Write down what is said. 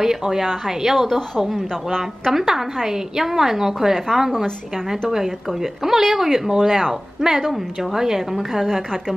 以我又係一路都好唔到啦。咁但係因為我距離翻香港嘅時間咧都有一個月，咁我呢一個月冇理由咩都唔做，可以日日咁樣咳咳咳咁。